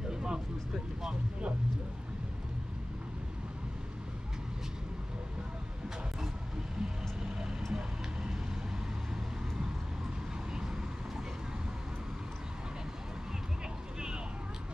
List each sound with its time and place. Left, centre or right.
0.1 s vehicle: centre
6.8 s vehicle: centre